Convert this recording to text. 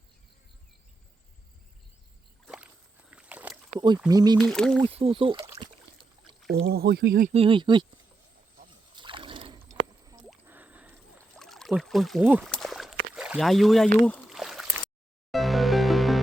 โอ้ย มี มี มี โอ้ย สู้ สู้ โอ้ย เฮ้ย เฮ้ย เฮ้ย เฮ้ย เฮ้ย โอ้ย โอ้ย โอ้ ใหญ่อยู่ ใหญ่อยู่